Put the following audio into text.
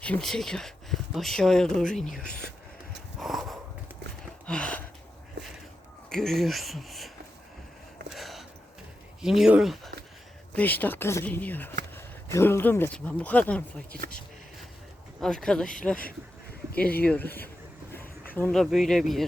Şimdi tekrar aşağıya doğru iniyoruz. Görüyorsunuz. İniyorum. 5 dakikadır iniyorum. Yoruldum resmen. Bu kadar mı fark eder? Arkadaşlar, geziyoruz. Şu anda böyle bir yer.